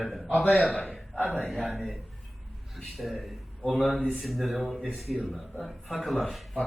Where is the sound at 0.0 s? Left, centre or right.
Centre.